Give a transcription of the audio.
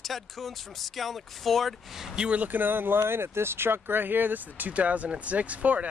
Ted Coons from Skalnek Ford. You were looking online at this truck right here. This is the 2006 Ford